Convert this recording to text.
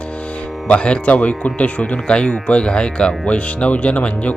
बाहेरचा वैकुंठ शोधून काही उपयोग आहे का? वैष्णवजन म्हणजे.